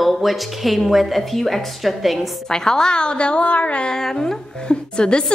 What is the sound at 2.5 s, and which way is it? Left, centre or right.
A woman's voice, centre.